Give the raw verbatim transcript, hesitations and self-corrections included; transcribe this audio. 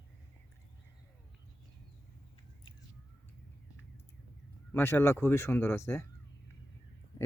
মাশাআল্লাহ, খুবই সুন্দর আছে।